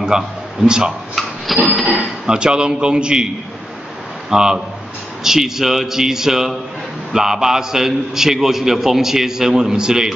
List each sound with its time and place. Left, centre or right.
0.0 s a man's voice: centre
1.5 s a sound: centre
2.2 s a man's voice: centre
4.3 s a man's voice: centre